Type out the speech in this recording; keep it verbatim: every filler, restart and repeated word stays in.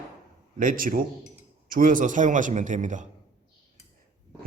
latch로 조여서 사용하시면 됩니다.